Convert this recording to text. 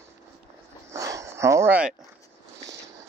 All right.